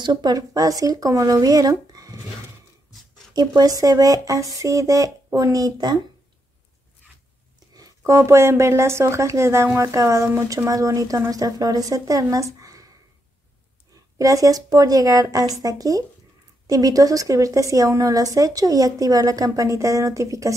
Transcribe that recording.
Súper fácil, como lo vieron. Y pues se ve así de bonita. Como pueden ver, las hojas le dan un acabado mucho más bonito a nuestras flores eternas. Gracias por llegar hasta aquí. Te invito a suscribirte si aún no lo has hecho y activar la campanita de notificación.